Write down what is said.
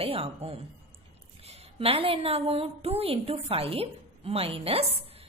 ஆகும். மேலே என்ன ஆகும்? 2 into 5 minus.